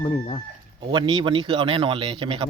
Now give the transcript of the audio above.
มื้อนี้นะ โอ้ วันนี้คือเอาแน่นอนเลยใช่ไหมครับ